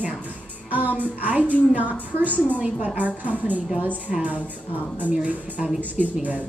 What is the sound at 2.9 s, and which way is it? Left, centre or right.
Speech, right.